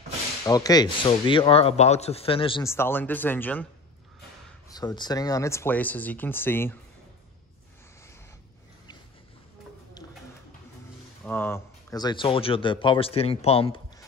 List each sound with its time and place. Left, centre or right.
0.5 s speech: centre
4.6 s speech: centre
11.2 s speech: centre